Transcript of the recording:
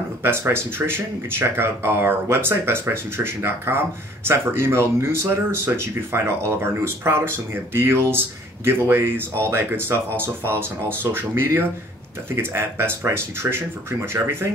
With Best Price Nutrition. You can check out our website, bestpricenutrition.com. Sign up for email newsletters so that you can find out all of our newest products, and we have deals, giveaways, all that good stuff. Also follow us on all social media. I think it's at Best Price Nutrition for pretty much everything.